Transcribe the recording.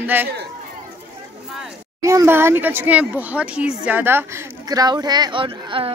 है। हम बाहर निकल चुके हैं, बहुत ही ज़्यादा क्राउड है और।